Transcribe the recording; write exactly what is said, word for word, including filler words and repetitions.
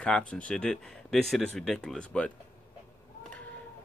Cops and shit. This, this shit is ridiculous, but.